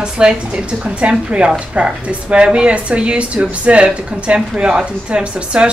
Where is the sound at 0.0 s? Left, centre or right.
Centre.